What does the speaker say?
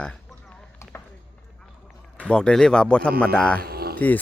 บอกได้เลยว่าบ่ธรรมดาที่